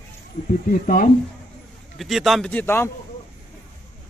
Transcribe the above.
Ipi ti tam? Ipi ti tam, ipi ti tam?